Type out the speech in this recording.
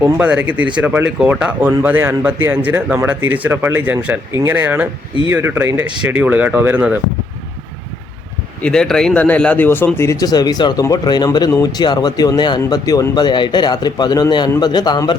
9:30-ക്ക് തിരുച്ചിറപ്പള്ളി കോട്ട, 9:55-ന് നമ്മുടെ തിരുച്ചിറപ്പള്ളി ജംഗ്ഷൻ. ഇങ്ങനെയാണ് ഈ ഒരു ട്രെയിനിന്റെ ഷെഡ്യൂൾ കേട്ടോ വരുന്നത്. ഇതേ ട്രെയിൻ തന്നെ എല്ലാ ദിവസവും തിരിച്ച് സർവീസ് നടത്തുമ്പോൾ ട്രെയിൻ നമ്പർ 16159 ആയിട്ട് രാത്രി 11:50-ന് താമ്പരത്ത്.